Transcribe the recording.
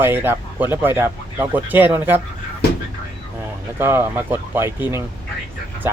ล่อยดับ กดแล้วปล่อยดับ ลองกดแช่ดูนะครับ แล้วก็มากดปล่อยอีกทีหนึ่ง